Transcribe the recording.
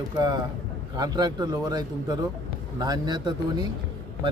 యొక్క కాంట్రాక్టర్లు ఎవరైతే ఉంటారో నాణ్యతతోని.